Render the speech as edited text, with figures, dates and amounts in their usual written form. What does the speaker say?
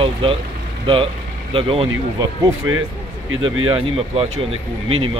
Da ga oni uvakufe i da bi ja njima plaćao neku minimalnu.